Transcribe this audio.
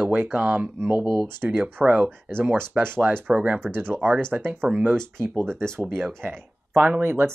The Wacom MobileStudio Pro is a more specialized program for digital artists. I think for most people that this will be okay. Finally, let's